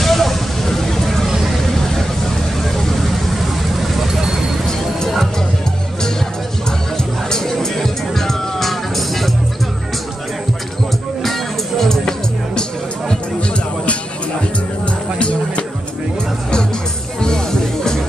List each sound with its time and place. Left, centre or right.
0.0 s vehicle: centre
3.9 s vehicle: centre
7.2 s music: left
7.5 s music: centre
11.8 s music: centre
15.1 s music: left
17.2 s music: left